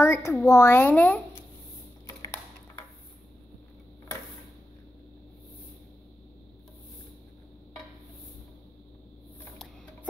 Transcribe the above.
Part 1.